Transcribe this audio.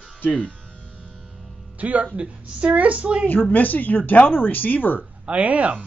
Dude. 2 yard. Seriously? You're missing. You're down a receiver. I am.